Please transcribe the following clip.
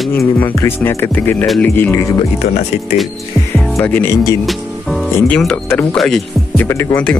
Ni memang Chris ni akan tergendala gila sebab kita nak settle bahagian enjin. Enjin pun tak ada buka lagi. Daripada korang tengok.